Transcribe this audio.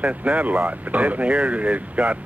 Cincinnati lot, but this one here has got.